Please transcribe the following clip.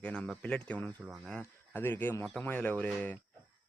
நம்ம பில்லட் தீவனம்னு சொல்லுவாங்க, அது இருக்குது. மொத்தமாக இதில் ஒரு